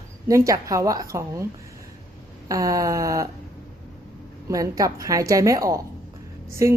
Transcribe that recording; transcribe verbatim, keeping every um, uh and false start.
เนื่องจากภาวะของ เอ เหมือนกับหายใจไม่ออก ซึ่ง